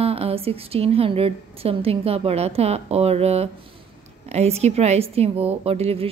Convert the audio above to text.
1600 something का पड़ा था और इसकी प्राइस थी वो, और डिलीवरी।